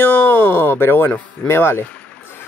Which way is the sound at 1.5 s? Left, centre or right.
Left.